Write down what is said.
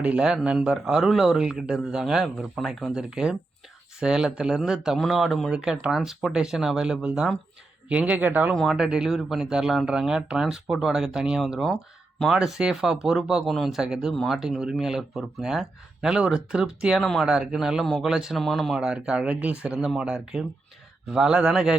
நண்பர் அருள் அவர்கள்கிட்ட இருந்து தாங்க விற்பனைக்கு வந்திருக்கு. சேலத்திலேருந்து தமிழ்நாடு முழுக்க டிரான்ஸ்போர்ட்டேஷன் அவைலபிள் தான். எங்கே கேட்டாலும் மாட்டை டெலிவரி பண்ணி தரலான்றாங்க. டிரான்ஸ்போர்ட் வாடகை தனியாக வந்துடும். மாடு சேஃபாக பொறுப்பாக கொண்டு வந்து சேர்க்கறது மாட்டின் உரிமையாளர் பொறுப்புங்க. நல்ல ஒரு திருப்தியான மாடாக இருக்குது. நல்ல முகலட்சணமான மாடாக இருக்குது. அழகில் சிறந்த மாடாக இருக்குது. விலை தானே.